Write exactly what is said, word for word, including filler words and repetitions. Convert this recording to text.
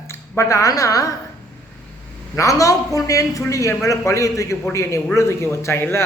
But ஆனால் நான் தான் கொன்னேன்னு சொல்லி என் மேலே பழியை தூக்கி போட்டு என்னை உள்ளே தூக்கி வச்சாங்கல்ல.